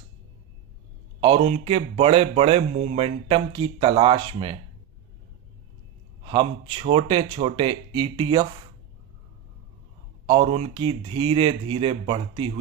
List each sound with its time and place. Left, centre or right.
1.2 s a man's voice: centre
6.2 s a man's voice: centre
10.2 s a man's voice: centre